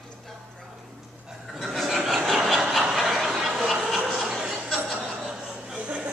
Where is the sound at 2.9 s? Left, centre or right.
Centre.